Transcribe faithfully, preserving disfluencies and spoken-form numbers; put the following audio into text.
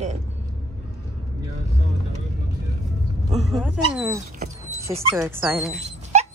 Brother. She's too excited.